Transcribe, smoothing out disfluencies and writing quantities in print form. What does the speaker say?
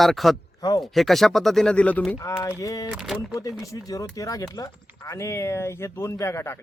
खत हो. हे कशा पद्धतीने दिलं तुम्ही? हे दोन पोते 20-20-0-13 घेतलं आणि हे दोन बॅगा टाकल्या.